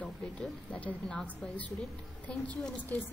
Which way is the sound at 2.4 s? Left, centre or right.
Centre.